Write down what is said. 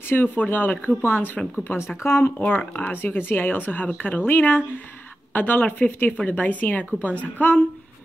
Two $4 coupons from coupons.com, or as you can see, I also have a Catalina, $1.50 for the Vicina coupons.com.